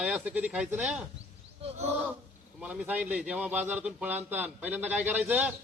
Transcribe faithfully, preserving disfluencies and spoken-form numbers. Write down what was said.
असं कधी खायचं नाही हा? तुम्हाला मी सांगितलंय, जेव्हा बाजारातून फळ आणता पहिल्यांदा काय करायचं?